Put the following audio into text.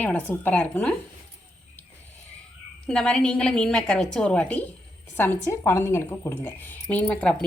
எவ்வளோ சூப்பராக இருக்குன்னு. இந்த மாதிரி நீங்களும் மீல் மேக்கர் வச்சு ஒரு வாட்டி சமைச்சு குழந்தைங்களுக்கு கொடுங்க. மீல் மேக்கர் அப்படி.